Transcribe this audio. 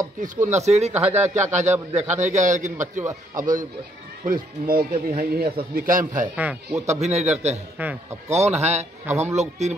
अब किसको नशेड़ी कहा जाए, क्या कहा जाए, देखा नहीं गया है, लेकिन बच्चे अब पुलिस मौके पे है, यही SSB camp है, वो तब भी नहीं डरते हैं। अब कौन है, अब हम लोग 3।